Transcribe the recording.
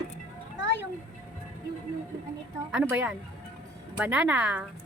Ito, yung ano ito. Ano ba yan? Banana.